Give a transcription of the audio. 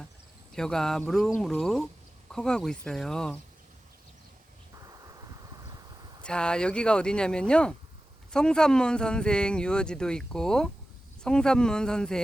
벼가 무럭무럭 커가고 있어요. 자, 여기가 어디냐면요. 성삼문 선생 유허지도 있고 성삼문 선생.